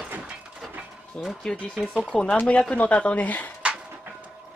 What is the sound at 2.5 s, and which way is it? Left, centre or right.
Speech, left.